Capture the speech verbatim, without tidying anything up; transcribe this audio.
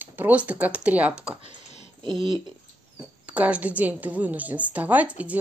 Просто как тряпка. И каждый день ты вынужден вставать и делать.